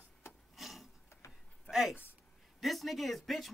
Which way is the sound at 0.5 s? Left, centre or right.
Centre.